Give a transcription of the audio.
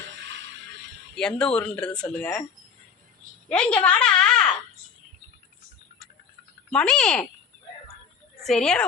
எந்த ஊருன்றது சொல்லுங்க. ஏ இங்க வாடா மணி. சரியான.